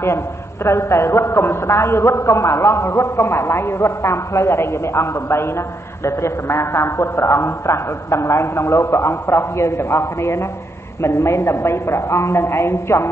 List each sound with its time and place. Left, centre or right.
0.7 s a man's voice: left